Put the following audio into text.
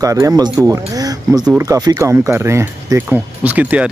कर रहे हैं मज़दूर, मज़दूर काफ़ी काम कर रहे हैं। देखो उसकी तैयारी।